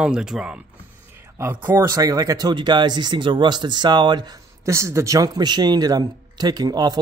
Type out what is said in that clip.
The drum. Of course, like I told you guys, these things are rusted solid. This is the junk machine that I'm taking off.